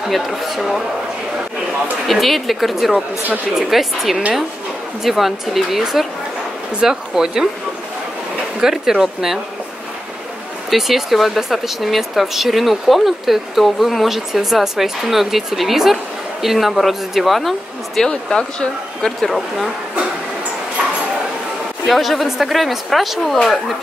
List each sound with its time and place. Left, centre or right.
0.1 s speech: centre
2.0 s speech: centre
8.5 s speech: centre
10.7 s speech: centre
18.3 s speech: centre
19.2 s speech: centre
21.8 s speech: centre